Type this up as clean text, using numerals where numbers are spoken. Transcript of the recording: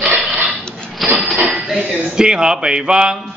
听好，北方。